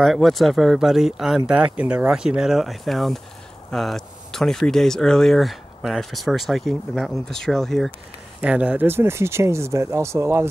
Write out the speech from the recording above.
Alright, what's up everybody? I'm back in the rocky meadow I found 23 days earlier when I was first hiking the Mount Olympus Trail here. And there's been a few changes, but also a lot has